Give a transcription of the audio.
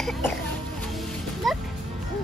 Look.